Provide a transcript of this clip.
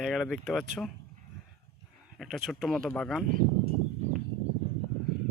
জায়গাটা দেখতে পাচ্ছ, একটা ছোট্ট মতো বাগান।